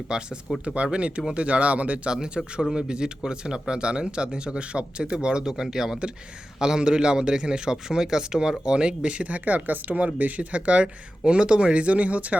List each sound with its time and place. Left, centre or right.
0.1 s speech: centre
0.6 s a man's voice: right
2.1 s a man's voice: centre